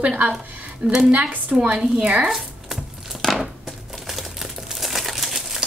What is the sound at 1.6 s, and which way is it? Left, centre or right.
Speech, centre.